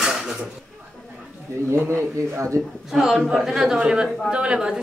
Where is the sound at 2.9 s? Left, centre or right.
Centre.